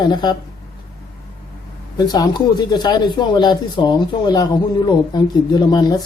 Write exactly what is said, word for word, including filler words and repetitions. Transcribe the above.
นะครับ เป็น สาม คู่ที่จะใช้ในช่วงเวลาที่ สอง ช่วงเวลาของหุ้นยุโรป อังกฤษ เยอรมันและ